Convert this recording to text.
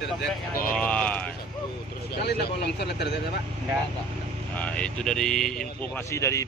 Wah. Kali ndak bawa longsor letter Z, Pak? Enggak. Nah, itu dari informasi dari.